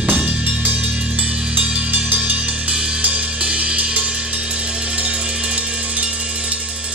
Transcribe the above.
(no speech)